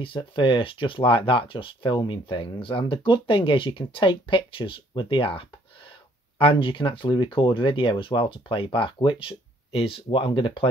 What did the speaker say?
At first, just like that, just filming things. And the good thing is you can take pictures with the app and you can actually record video as well to play back, which is what I'm going to play.